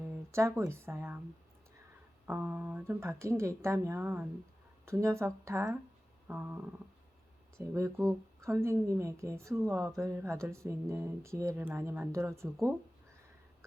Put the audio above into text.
짜고 있어요. 좀 바뀐 게 있다면 두 녀석 다 외국 선생님에게 수업을 받을 수 있는 기회를 많이 만들어주고.